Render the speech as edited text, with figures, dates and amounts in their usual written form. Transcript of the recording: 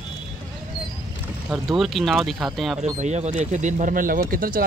और दूर की नाव दिखाते हैं आपको। अरे भैया को देखिए दिन भर में लगभग कितना चला।